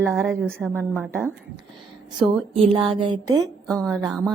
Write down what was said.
కళ్ళారా చూసామన్నమాట. సో ఇలాగైతే రామ.